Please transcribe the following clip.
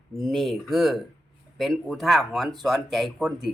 นี่คือเป็นอุทาหรณ์สอนใจคนที่